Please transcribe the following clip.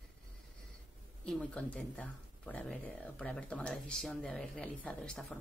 Y muy contenta por haber tomado la decisión de haber realizado esta formación.